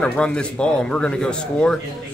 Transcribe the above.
To run this ball and we're going to go score.